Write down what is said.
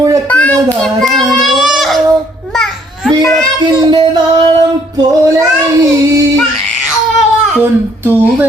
മുഴക്കുന്നതാരാണോ? വിളക്കിന്റെ നാളം പോലെ പൊൻതൂവ.